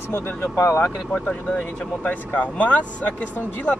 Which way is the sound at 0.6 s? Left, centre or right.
Left.